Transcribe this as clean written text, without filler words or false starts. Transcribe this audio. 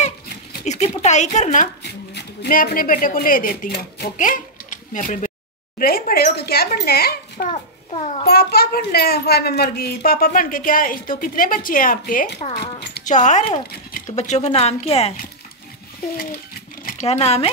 इसकी पुटाई करना, मैं अपने बेटे को ले देती हूँ। ओके, मैं अपने बेटे। इब्राहिम बड़े होके क्या बनना है? पापा। पापा बनना है। हाय मैं मर गई। पापा बन के क्या? तो कितने बच्चे हैं आपके? चार। तो बच्चों का नाम क्या है? क्या नाम है?